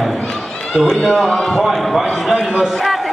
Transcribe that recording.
The winner on point by unanimous.